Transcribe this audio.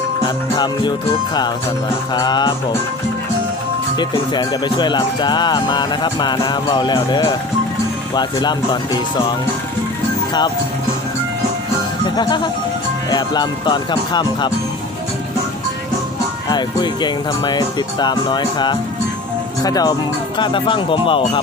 หัดทำ YouTube ข่าวสันมาครับผม คิดถึงแสนจะไปช่วยลำจ้ามานะครับมานะเว้าแล้วเด้อ ว่าสิล่ำตอนตี 2ครับ แอบลำตอนค่ำๆครับ ไอ้คุยเก่งทำไมติดตามน้อยคะ ข้าเจ้าข้าตะฟังผมเบาครับ